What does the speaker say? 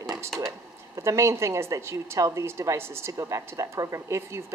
Next to it. But the main thing is that you tell these devices to go back to that program if you've